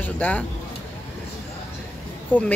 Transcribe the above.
Ajudar.